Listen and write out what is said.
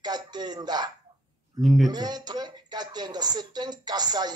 Katenda. Ingeta. Maître Katenda, c'est un Kasaïen.